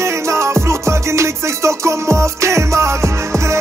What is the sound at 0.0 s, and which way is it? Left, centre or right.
Music, right.